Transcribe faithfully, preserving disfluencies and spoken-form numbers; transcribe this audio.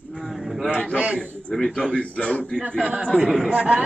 זה מתוך- זה מתוך הזדהות איתי.